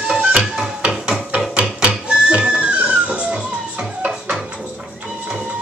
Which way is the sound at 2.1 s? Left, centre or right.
Right.